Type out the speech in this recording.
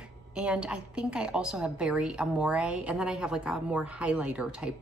And I think I also have Berry Amore, and then I have like a more highlighter type.